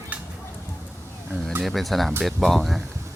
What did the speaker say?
เอออันนี้เป็นสนามเบสบอลนะ